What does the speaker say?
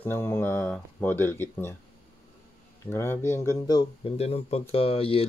Ng mga model kit niya. Grabe, ang ganda oh. Ganda ng pagka-yellow.